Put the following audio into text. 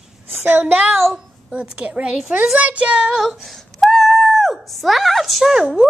So now, let's get ready for the slideshow. Woo! Slideshow! Woo!